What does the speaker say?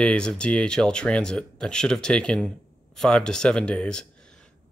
Days of DHL transit that should have taken 5 to 7 days.